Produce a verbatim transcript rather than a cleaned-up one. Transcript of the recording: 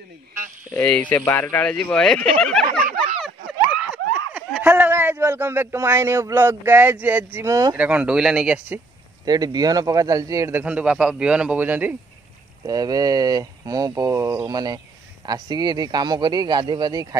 ଏଇ ସେ ବାରଟା ବେଳେ ଯିବ। Hello guys, welcome back to my new vlog guys. ଆଜି ମୁଁ ଏଇଟା କ'ଣ ଡୋଇଲା ନେଇକି ଆସିଛି। ତ ଏଠି ବିହନ ପକା ଚାଲିଛି। ଏଠି ଦେଖନ୍ତୁ, ବାପା ବିହନ ପକାଉଛନ୍ତି। ତ ଏବେ ମୁଁ ମାନେ ଆସିକି ଏଠି କାମ କରି ଗାଧୋଇ ପାଧେଇ ଖାଇ।